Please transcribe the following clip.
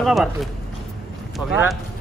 Apa? Pak Wira.